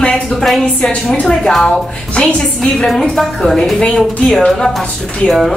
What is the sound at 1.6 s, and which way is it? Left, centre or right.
A woman's voice, left.